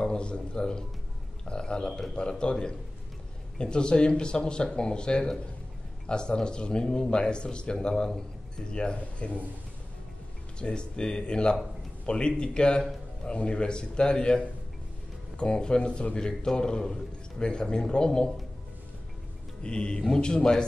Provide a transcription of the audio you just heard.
Acabamos de entrar a la preparatoria. Entonces ahí empezamos a conocer hasta nuestros mismos maestros que andaban ya en la política universitaria, como fue nuestro director Benjamín Romo, y muchos maestros.